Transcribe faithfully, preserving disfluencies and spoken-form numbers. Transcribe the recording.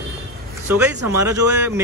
So guys हमारा जो है।